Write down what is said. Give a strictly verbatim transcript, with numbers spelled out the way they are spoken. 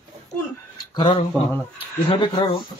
खड़ा रहो, इधर पे खड़ा रहो।